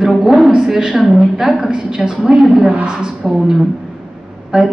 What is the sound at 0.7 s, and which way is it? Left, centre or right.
A woman's voice, centre.